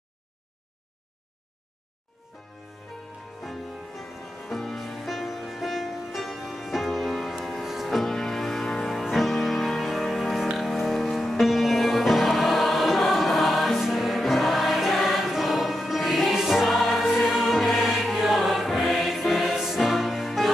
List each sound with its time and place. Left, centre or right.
3.4 s music: centre